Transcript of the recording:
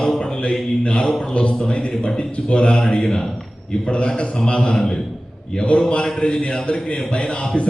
ఆరోపణలు, ఇన్ని ఆరోపణలు వస్తున్నాయి, దీన్ని పట్టించుకోరా అని అడిగినా ఇప్పటిదాకా సమాధానం లేదు. ఎవరు మానిటర్? నేను అందరికీ, నేను పైన ఆఫీసర్.